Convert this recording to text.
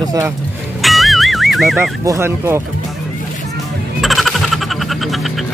Sa natakbuhan ko.